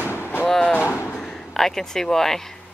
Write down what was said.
Whoa, I can see why.